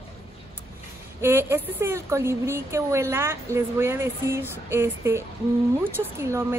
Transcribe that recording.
Este es el colibrí que vuela, les voy a decir, muchos kilómetros.